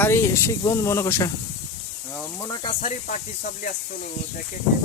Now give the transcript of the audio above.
আরে শিখবন মনে কষা। মোনাকাছারি পার্টি সব লিয়ে আসছিল দেখে।